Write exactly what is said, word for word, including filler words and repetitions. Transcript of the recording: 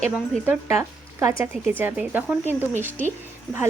এবং ভিতরটা কাঁচা থেকে যাবে, তখন কিন্তু মিষ্টি ভালো।